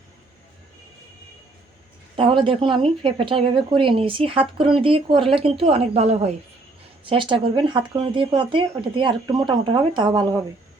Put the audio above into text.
তাহলে দেখুন আমি পেঁপেটা এভাবে করিয়ে নিয়েছি। হাত করুনি দিয়ে করলে কিন্তু অনেক ভালো হয়। চেষ্টা করবেন হাত করুনি দিয়ে করাতে, ওটা দিয়ে আর একটু মোটা মোটা হবে, তাও ভালো হবে।